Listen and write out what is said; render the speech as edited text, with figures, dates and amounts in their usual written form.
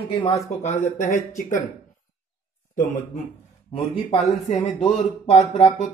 के मांस को कहा जाता है चिकन। तो मुर्गी पालन से हमें दो उत्पाद प्राप्त होते।